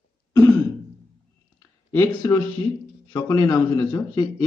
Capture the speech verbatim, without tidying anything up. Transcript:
X রশ্মি সকলেই নাম শুনেছ, সেই।